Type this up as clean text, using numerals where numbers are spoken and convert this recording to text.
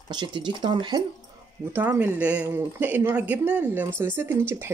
عشان تديك طعم حلو وتنقي نوع الجبنة المثلثات اللي انت بتحبيها.